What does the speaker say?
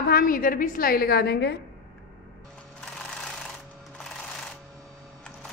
अब हम इधर भी सिलाई लगा देंगे।